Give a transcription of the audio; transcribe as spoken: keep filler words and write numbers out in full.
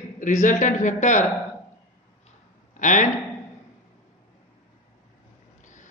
Resultant vector and.